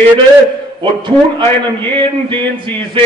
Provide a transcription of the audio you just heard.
Und tun einem jeden, den sie sehen.